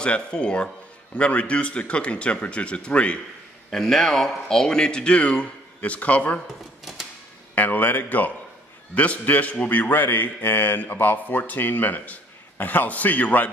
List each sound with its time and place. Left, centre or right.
0.0 s speech: left
3.7 s speech: centre; by 6.4 s left
6.8 s a sound: centre
7.5 s a man's voice: left